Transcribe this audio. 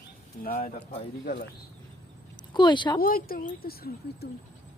না, এটা খয়েরি কালার। কই সাপ? ওই তো, ওই তো সাপ, ওই তো।